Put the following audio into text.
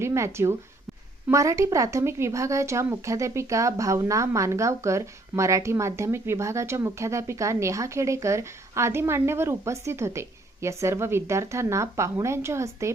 Matthew, Marathi प्राथमिक विभागाच्या मुख्याध्यापिका भावना मानगावकर, मराठी माध्यमिक विभागाच्या मुख्याध्यापिका नेहा खेडेकर आदी मान्यवर उपस्थित होते. या सर्व विद्यार्थ्यांना पाहुण्यांच्या हस्ते.